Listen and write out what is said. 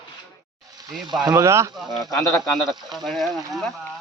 हे बघा. कांदा टाक, कांदा टाक.